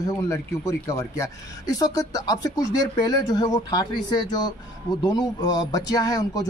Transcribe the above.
है उन लड़कियों को रिकवर किया। इस वक्त अब से कुछ देर पहले जो है वो ठाठरी से जो वो दोनों बच्चियां हैं उनको जो।